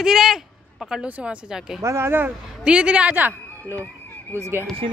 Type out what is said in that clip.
धीरे पकड़ लो उसे वहां से जाके, बस आजा, धीरे धीरे आजा। लो घुस गया।